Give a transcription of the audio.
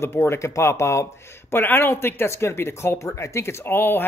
The board that can pop out. But I don't think that's going to be the culprit. I think it's all